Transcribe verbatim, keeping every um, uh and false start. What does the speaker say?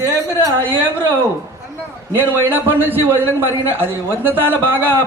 ఏమిరా ఏమిరా, నేను పోయినప్పటి నుంచి వదినకు మరిగిన అది వదిన తాన బాగా.